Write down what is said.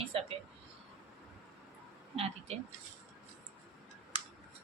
શકે. આ રીતે.